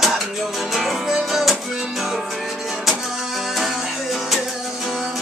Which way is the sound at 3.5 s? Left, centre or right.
Centre.